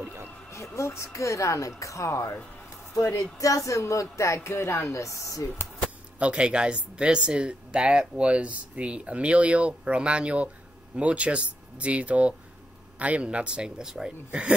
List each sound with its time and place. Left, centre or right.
0.0 s music: right
0.5 s speech: left
3.3 s speech: left
4.9 s speech: left
6.1 s speech: centre